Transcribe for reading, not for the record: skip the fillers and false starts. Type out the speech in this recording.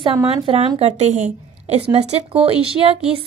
सामान फराहम करते हैं। इस मस्जिद को एशिया की।